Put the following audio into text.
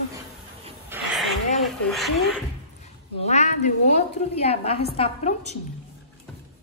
Ela feitinha, um lado e o outro, e a barra está prontinha.